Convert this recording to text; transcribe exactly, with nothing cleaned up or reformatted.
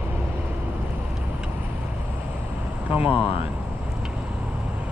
Come on.